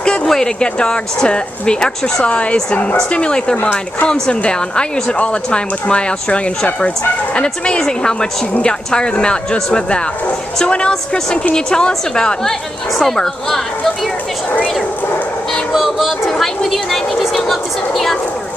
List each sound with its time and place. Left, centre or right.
0.0 s speech: centre
15.7 s music: centre
16.1 s speech: centre